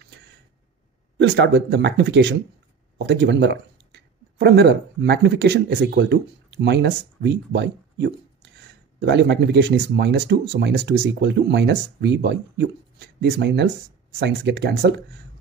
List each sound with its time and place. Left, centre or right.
1.2 s speech: right